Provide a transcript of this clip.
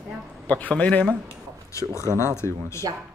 Ja. Pakje van meenemen? Zo, granaten jongens. Ja.